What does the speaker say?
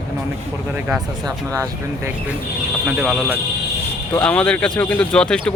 এখানে অনেক প্রকারের গাছ আছে, আপনারা আসবেন, দেখবেন, আপনাদের ভালো লাগবে। তো আমাদের কাছেও কিন্তু যথেষ্ট।